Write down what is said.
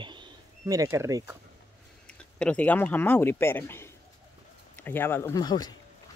Mire qué rico. Pero sigamos a Mauri, espéreme. Allá va don Mauri.